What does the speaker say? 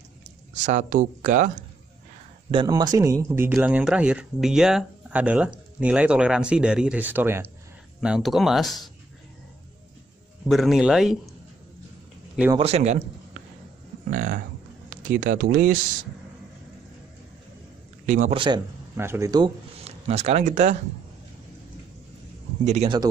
1K, dan emas ini di gelang yang terakhir dia adalah nilai toleransi dari resistornya. Nah, untuk emas bernilai 5% kan? Nah, kita tulis 5%. Nah, seperti itu. Nah, sekarang kita jadikan satu.